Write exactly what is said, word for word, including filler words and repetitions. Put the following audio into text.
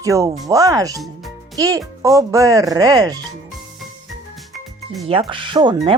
Уважним і обережним. Якщо не